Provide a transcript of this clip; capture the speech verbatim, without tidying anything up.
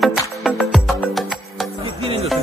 ¿Qué tienen los